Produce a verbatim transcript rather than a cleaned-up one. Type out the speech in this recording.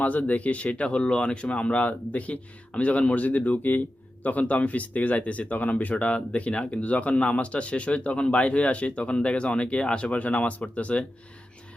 মাঝে দেখি সেটা হলো, অনেক সময় আমরা দেখি, আমি যখন মসজিদে ঢুকি তখন তো আমি পিছ থেকে যাইতেছি, তখন আমি বিষয়টা দেখি না, কিন্তু যখন নামাজটা শেষ হয় তখন বাইর হয়ে আসি, তখন দেখা যাচ্ছে অনেকে আশেপাশে নামাজ পড়তেছে।